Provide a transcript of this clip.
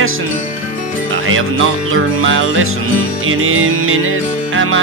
I have not learned my lesson. Any minute I might.